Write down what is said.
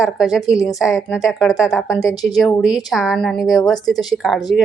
सारखं ज्या फिलिंग्स आहेत ना त्या कळतात. आपण त्यांची जेवढी छान आणि व्यवस्थित अशी काळजी.